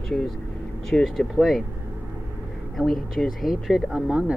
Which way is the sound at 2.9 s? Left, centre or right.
Centre.